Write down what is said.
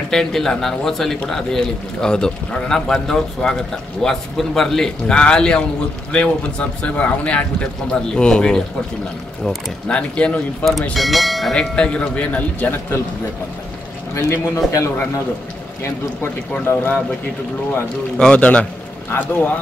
Content ಇಲ್ಲ. ನಾನು ಹೋದ್ಸಲಿ ಕೂಡ ಅದೇ ಹೇಳಿದ್ದು. ಹೌದು. ನೋಡೋಣ, ಬಂದವ್ರಿಗೆ ಸ್ವಾಗತ. ಹೊಸಬನ್ ಬರ್ಲಿ, ಖಾಲಿ ಅವ್ನು ಒಬ್ಬನೇ ಒಬ್ಬನ್ ಸಬ್ಸ್ಕ್ರೈಬರ್ ಅವನೇ ಹಾಕ್ಬಿಟ್ಟು ಎತ್ಕೊಂಡ್ ಬರ್ಲಿ, ವಿಡಿಯೋ ಕೊಡ್ತೀನಿ ನಾನು. ನನಗೇನು ಇನ್ಫಾರ್ಮೇಶನ್ ಕರೆಕ್ಟ್ ಆಗಿರೋ ವೇನಲ್ಲಿ ಜನಕ್ಕೆ ತಲುಪಬೇಕು ಅಂತ. ಆಮೇಲೆ ನಿಮ್ಮನ್ನು ಕೆಲವ್ರು ಅನ್ನೋದು ಏನ್ ದುಡ್ಡು ಕೊಟ್ಟಿಕೊಂಡವ್ರ ಬಕೀಟ್ಗಳು ಅದು ಇದು. ಹೌದಣ್ಣ. ಅದು.